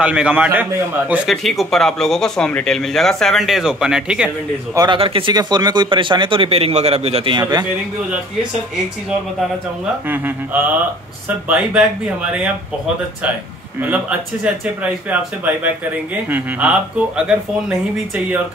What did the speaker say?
Mega mart है, उसके ठीक ऊपर आप लोगों को सोम रिटेल मिल जाएगा। 7 डेज ओपन है, ठीक है। और अगर किसी के फोन में कोई परेशानी है तो रिपेयरिंग वगैरह भी हो जाती है यहाँ पे? रिपेयरिंग भी हो जाती है सर। एक चीज और बताना चाहूंगा sir, by back भी हमारे यहाँ बहुत अच्छा है, मतलब अच्छे से अच्छे प्राइस पे आपसे बाई बैक करेंगे। आपको अगर फोन नहीं भी चाहिए और